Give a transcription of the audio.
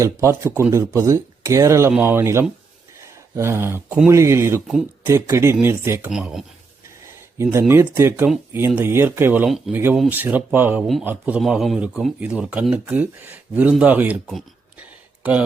பார்த்து கொண்டிருப்பது கேரள மாநிலம் குமுளியில் இருக்கும் தேக்கடி நீர்த்தேக்கமாகும். இந்த நீர்த்தேக்கம், இந்த இயற்கை வளம் மிகவும் சிறப்பாகவும் அற்புதமாகவும் இருக்கும். இது ஒரு கண்ணுக்கு விருந்தாக இருக்கும்.